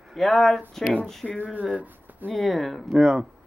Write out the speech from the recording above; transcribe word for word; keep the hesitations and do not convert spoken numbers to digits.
Yeah, I changed shoes at the end. Yeah.